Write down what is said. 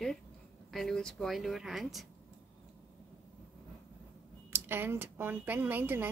And you will spoil your hands. And on pen maintenance,